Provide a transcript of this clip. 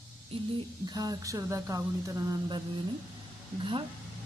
ಇಲ್ಲಿ ಘ ಅಕ್ಷರದ ಕಾಗುಣಿತನ ನಾನು ಬರೆದಿದ್ದೀನಿ. ಘ.